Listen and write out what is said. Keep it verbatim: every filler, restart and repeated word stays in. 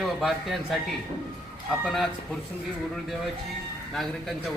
व भारतीयांसाठी आपण आज फुरसुंगी उरुळदेवाची नागरिकांच्या.